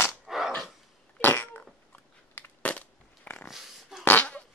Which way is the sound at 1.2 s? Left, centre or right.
Left.